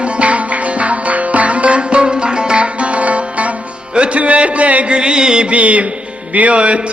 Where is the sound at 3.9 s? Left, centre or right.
Right.